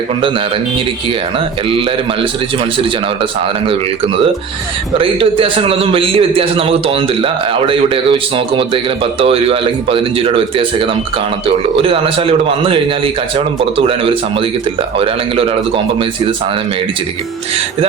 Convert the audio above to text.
കൊണ്ട് നിറഞ്ഞിരിക്കുകയാണ്. എല്ലാവരും മത്സരിച്ച് മത്സരിച്ചാണ് അവരുടെ സാധനങ്ങൾ വിൽക്കുന്നത്. റേറ്റ് വ്യത്യാസങ്ങളൊന്നും വലിയ വ്യത്യാസം നമുക്ക് തോന്നത്തില്ല. അവിടെ ഇവിടെയൊക്കെ വെച്ച് നോക്കുമ്പോഴത്തേക്കിനും 10 രൂപ അല്ലെങ്കിൽ 15 രൂപയുടെ വ്യത്യാസമൊക്കെ നമുക്ക് കാണത്തേ ഉള്ളൂ. ഒരു കാരണവശാലും ഇവിടെ വന്നു കഴിഞ്ഞാൽ ഈ കച്ചവടം പുറത്തു വിടാൻ ഇവർ സമ്മതിക്കത്തില്ല. ഒരാളെങ്കിലും ഒരാളത് കോംപ്രമൈസ് ചെയ്ത് സാധനം മേടിച്ചിരിക്കും. ഇതാണ്.